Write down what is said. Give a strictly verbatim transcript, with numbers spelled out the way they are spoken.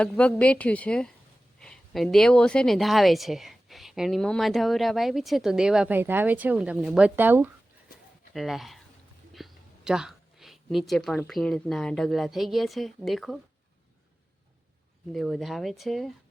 લગભગ બેઠ્યું છે. દેવો છે ને ધાવે છે, એની મમ્મા ધાવરાવા આવી છે તો દેવાભાઈ ધાવે છે. હું તમને બતાવું. લે જા, નીચે પણ ફીણના ઢગલા થઈ ગયા છે. દેખો, દેવો ધાવે છે.